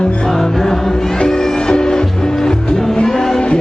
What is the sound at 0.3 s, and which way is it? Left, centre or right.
Music, centre.